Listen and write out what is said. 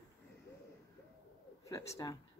Flips down.